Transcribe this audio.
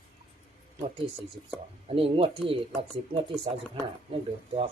งวดที่ 42 อันนี้งวดที่หลักสิบงวดที่ 35ยังเดินต่อ